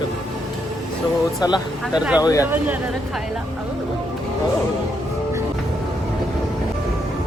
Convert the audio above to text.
So चला तर जाऊयात. पण जाणार आहे खायला. हो.